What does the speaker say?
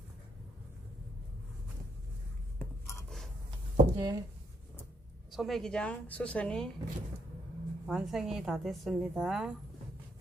이제 소매기장 수선이 완성이 다 됐습니다.